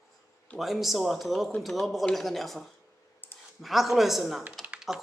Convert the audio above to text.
Waa imise? Waa 7764. Maxaa kaloo haysanaa?